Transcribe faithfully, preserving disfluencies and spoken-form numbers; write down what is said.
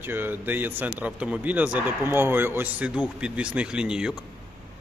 Де є центр автомобіля за допомогою ось цих двох підвісних лінійок.